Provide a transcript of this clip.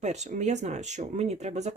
Перше, я знаю, що мені треба.